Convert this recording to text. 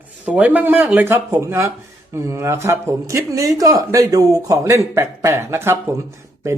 สวยมากๆเลยครับผมนะ นะครับผมคลิปนี้ก็ได้ดูของเล่นแปลกๆนะครับผมเป็น